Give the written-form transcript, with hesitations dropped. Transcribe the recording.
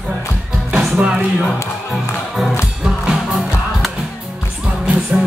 Z malýho, máma, táta, špatně se.